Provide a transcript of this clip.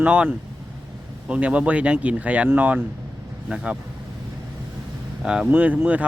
นอน พวกเนี้ยบ่เฮ็ดหยังกินขยันนอนนะครับ มือเท้า